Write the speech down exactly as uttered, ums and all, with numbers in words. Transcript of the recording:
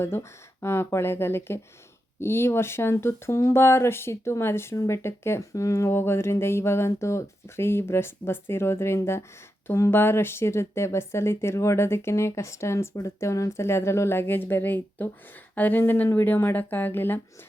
ಕೊಳ್ಳೇಗಾಲಕ್ಕೆ. ಈ ವರ್ಷ ಅಂತೂ ತುಂಬ ರಶ್ ಇತ್ತು ಮಹದೇಶ್ವರನ ಬೆಟ್ಟಕ್ಕೆ ಹೋಗೋದ್ರಿಂದ. ಇವಾಗಂತೂ free bus bus ಇರೋದ್ರಿಂದ ತುಂಬ ರಶ್ ಇರುತ್ತೆ. ಬಸ್ಸಲ್ಲಿ ತಿರ್ಗಾಡೋದಕ್ಕೇ ಕಷ್ಟ ಅನಿಸ್ಬಿಡುತ್ತೆ ಒಂದೊಂದ್ಸಲ. ಅದರಲ್ಲೂ ಲಗೇಜ್ ಬೇರೆ ಇತ್ತು, ಅದರಿಂದ ನಾನು ವೀಡಿಯೋ ಮಾಡೋಕ್ಕಾಗಲಿಲ್ಲ.